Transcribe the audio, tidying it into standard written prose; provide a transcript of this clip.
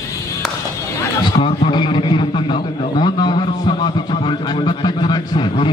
Score ബോർഡിൽ ഒരു തിരുത്തുണ്ട്. 3 over സമാപിച്ചപ്പോൾ 55 runs ഒരു.